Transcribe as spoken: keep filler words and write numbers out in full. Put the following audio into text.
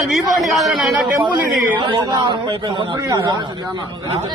View point కాదురా నాయన, temple ఇది.